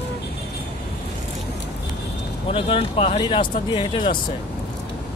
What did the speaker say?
মনে করেন পাহাড়ি রাস্তা দিয়ে হেঁটে যাচ্ছে।